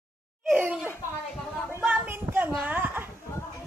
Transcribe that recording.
Umamin ka nga.